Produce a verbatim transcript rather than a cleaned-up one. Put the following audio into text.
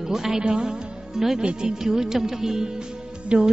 Của ai đó nói về Thiên Chúa trong khi đối.